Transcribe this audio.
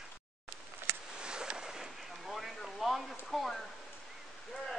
I'm going into the longest corner.